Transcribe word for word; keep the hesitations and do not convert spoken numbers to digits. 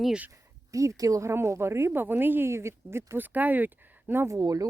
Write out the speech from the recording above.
Ніж півкілограмова риба, вони її відпускають на волю.